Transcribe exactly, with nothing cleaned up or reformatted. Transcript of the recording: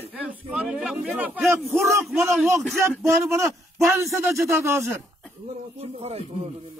Э, курук мына ок жеп, баары мына больницада жатат азыр. Ким карайт олорду?